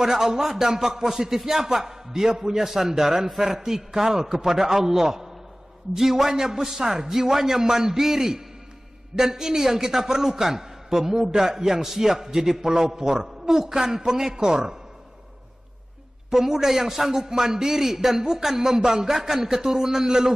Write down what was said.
Kepada Allah, dampak positifnya apa? Dia punya sandaran vertikal kepada Allah. Jiwanya besar, jiwanya mandiri. Dan ini yang kita perlukan. Pemuda yang siap jadi pelopor, bukan pengekor. Pemuda yang sanggup mandiri dan bukan membanggakan keturunan leluhur.